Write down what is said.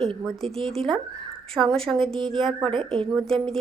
এর মধ্যে দিয়ে দিলাম। সঙ্গে সঙ্গে দিয়ে দেওয়ার পরে এর মধ্যে আমি।